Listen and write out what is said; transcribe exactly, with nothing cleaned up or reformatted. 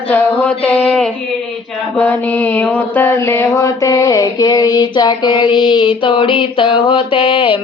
होते. केळीच्या बनी उतरले होते, केळीच्या केळी तोडीत होते.